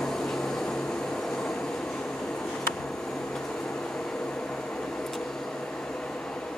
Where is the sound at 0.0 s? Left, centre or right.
Centre.